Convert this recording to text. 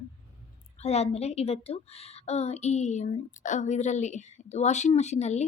ಅದಾದಮೇಲೆ ಇವತ್ತು ಈ ಇದರಲ್ಲಿ ವಾಷಿಂಗ್ ಮಷಿನಲ್ಲಿ.